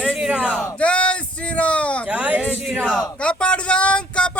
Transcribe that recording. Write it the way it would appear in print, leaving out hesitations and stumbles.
Jai Sriram. Jai Sriram. కాపాడుదాం.